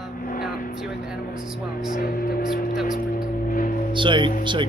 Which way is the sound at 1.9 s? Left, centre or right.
Left.